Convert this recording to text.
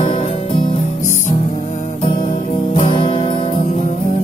Sabarlah.